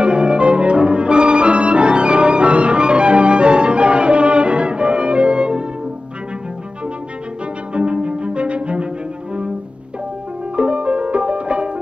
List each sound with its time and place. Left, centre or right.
0.0 s music: right
7.7 s cello: right
10.5 s music: right